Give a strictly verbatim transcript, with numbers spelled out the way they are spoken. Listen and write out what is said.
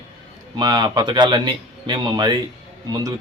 మా పథకాలన్నీ మేము మరీ ముందుకు.